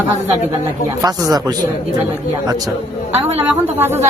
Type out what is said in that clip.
5,000 দিবার লাগিয়া। 5,000 কইছে? দিবার লাগিয়া। আচ্ছা। আমি কইলাম, এখন তো 5,000।